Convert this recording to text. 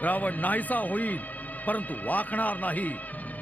रावण नाहीसा होईल, परंतु वाकणार नाही.